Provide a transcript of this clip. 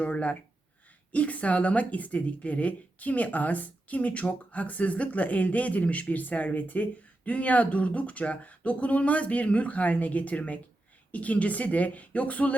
İlk sağlamak istedikleri kimi az, kimi çok haksızlıkla elde edilmiş bir serveti dünya durdukça dokunulmaz bir mülk haline getirmek. İkincisi de yoksulların